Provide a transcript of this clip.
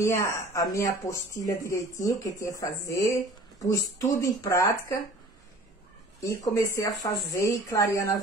A minha apostila direitinho, que tinha que fazer, pus tudo em prática e comecei a fazer, e Clariana